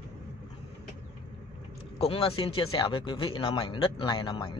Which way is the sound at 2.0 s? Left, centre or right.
Left.